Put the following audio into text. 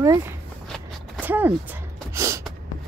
Tent.